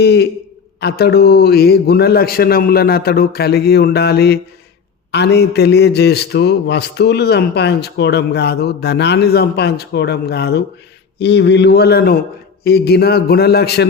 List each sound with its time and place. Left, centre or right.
0.0 s a man's voice: left